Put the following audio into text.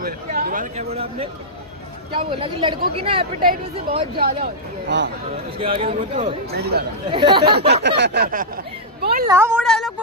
दोबारा क्या बोला आपने? क्या बोला कि लड़कों की ना एपेटाइट वैसे बहुत ज्यादा होती है। हाँ। उसके आगे वो तो नहीं। बोल ना वो डायलॉग।